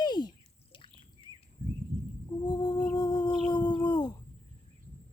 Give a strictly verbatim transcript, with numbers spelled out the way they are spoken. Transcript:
Woo, woo, woo, woo, woo, woo, woo, woo.